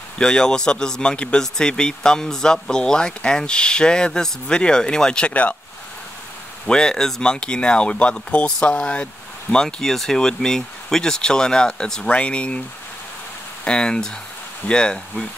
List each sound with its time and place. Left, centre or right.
0.2 s speech: centre
6.6 s speech: centre
13.7 s speech: centre